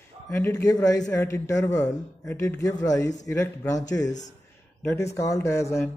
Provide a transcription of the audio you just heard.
And it give rise at interval, and it give rise erect branches, that is called as an